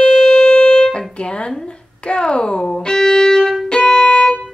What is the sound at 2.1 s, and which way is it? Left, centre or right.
Speech, left.